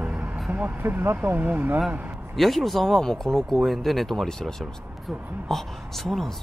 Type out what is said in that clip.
困ってるなと思うね。八尋さんはもうこの公園で寝泊まりしてらっしゃるんですか？そう。あ、そうなんです。